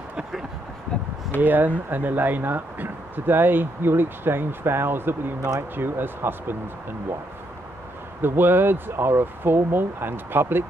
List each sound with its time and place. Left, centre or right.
1.4 s speech: right
8.2 s speech: right